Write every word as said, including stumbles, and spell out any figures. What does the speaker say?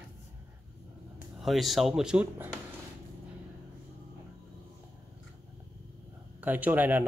Hơi xấu một chút. Cái chỗ này là.